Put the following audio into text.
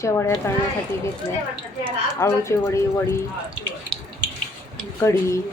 वड्या तळण्यासाठी घेतल्या. आळूची वडी, वडी, कढी.